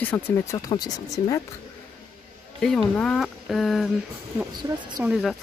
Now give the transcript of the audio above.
Cm sur 38 cm. Et on a... Non, ceux-là, ce sont les autres.